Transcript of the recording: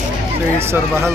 Sei Sir Bahal.